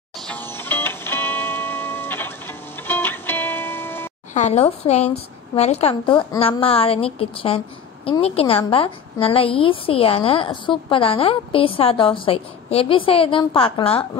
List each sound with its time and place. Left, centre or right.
0.3 s music: centre
4.3 s a woman's voice: left